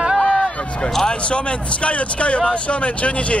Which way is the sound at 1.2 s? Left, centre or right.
Left.